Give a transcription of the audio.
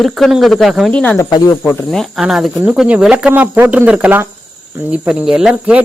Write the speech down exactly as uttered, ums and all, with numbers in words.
இருக்கணுங்கிறதுக்காக வேண்டி நான் அந்த பதிவை போட்டிருந்தேன். ஆனால் அதுக்கு இன்னும் கொஞ்சம் விளக்கமாக போட்டிருந்திருக்கலாம். இப்போ நீங்கள் எல்லாரும்.